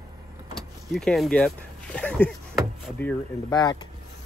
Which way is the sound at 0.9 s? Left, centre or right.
Centre.